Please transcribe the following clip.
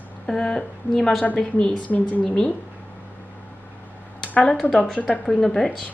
Nie ma żadnych miejsc między nimi. Ale to dobrze, tak powinno być.